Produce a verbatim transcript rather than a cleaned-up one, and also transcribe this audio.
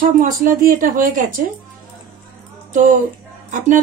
সব মশলা দিয়ে এটা হয়ে গেছে। তো আপনারা।